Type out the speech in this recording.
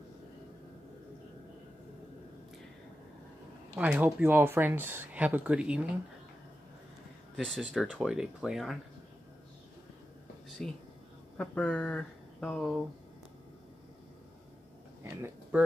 I hope you all friends have a good evening. This is their toy they play on. See? Pepper, hello. And bird.